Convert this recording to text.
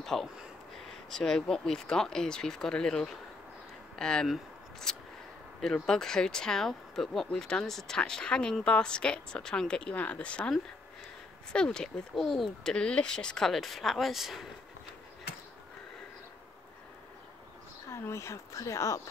Pole. So what we've got is we've got a little bug hotel, but what we've done is attached hanging baskets. I'll try and get you out of the sun. Filled it with all delicious coloured flowers, and we have put it up.